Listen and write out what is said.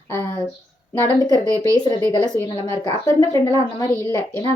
நடந்துக்கிறது, பேசுறது இதெல்லாம் சுயநலமாக இருக்குது. அப்போ இருந்த ஃப்ரெண்டெல்லாம் அந்த மாதிரி இல்லை. ஏன்னா.